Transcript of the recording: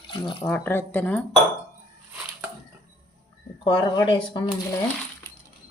Water ఎత్తాను. కూర కూడా వేసుకున్నాం ఇందులో.